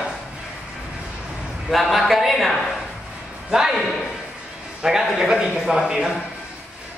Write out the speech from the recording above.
La Macarena! Dai! Ragazzi, che fatica stamattina!